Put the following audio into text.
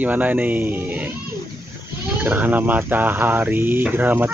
Gimana ini? Gerhana matahari.